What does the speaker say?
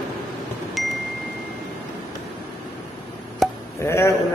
É, o